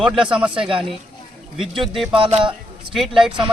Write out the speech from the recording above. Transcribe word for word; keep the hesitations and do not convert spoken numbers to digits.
రోడ్ల సమస్య కానీ, విద్యుత్ దీపాల స్ట్రీట్ లైట్ సమస్య.